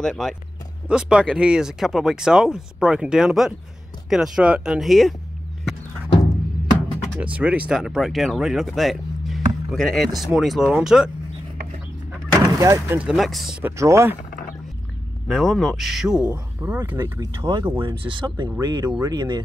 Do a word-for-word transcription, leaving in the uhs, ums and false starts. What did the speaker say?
That, mate. This bucket here is a couple of weeks old. It's broken down a bit. Gonna throw it in here. It's really starting to break down already. Look at that. We're gonna add this morning's lot onto it. There we go, into the mix, a bit dry. Now I'm not sure, but I reckon that could be tiger worms. There's something red already in there.